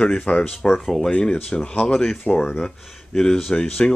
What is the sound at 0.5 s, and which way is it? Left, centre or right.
Speech, centre.